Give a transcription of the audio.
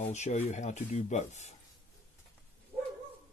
I'll show you how to do both.